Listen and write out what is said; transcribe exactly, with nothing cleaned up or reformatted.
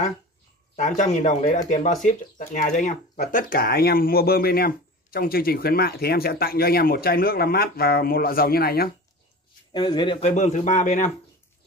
tám trăm nghìn đồng đấy đã tiền bao ship tận nhà cho anh em. Và tất cả anh em mua bơm bên em trong chương trình khuyến mại thì em sẽ tặng cho anh em một chai nước làm mát và một lọ dầu như này nhá. Em giới thiệu cây bơm thứ ba bên em.